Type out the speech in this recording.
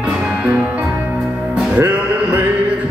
Help me make.